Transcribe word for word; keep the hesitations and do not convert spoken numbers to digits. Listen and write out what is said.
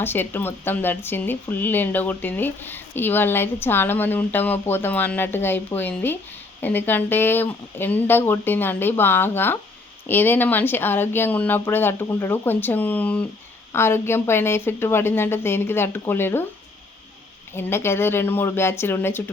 Shirt మొత్తం తడిచింది, full ఎండ కొట్టింది. ఇవాళ అయితే చాలామంది ఉంటామా పోతామా అన్నట్టుగా అయిపోయింది. ఎందుకంటే ఎండ కొట్టిందండి బాగా. ఏదైనా మనిషి ఆరోగ్యంగా ఉన్నప్పుడే తట్టుకుంటాడు. కొంచెం ఆరోగ్యం పైన ఎఫెక్ట్ పడిందంటే దేనికి తట్టుకోలేడు. ఎండకైతే రెండు మూడు బ్యాచ్లు ఉన్నాయి చుట్టూ.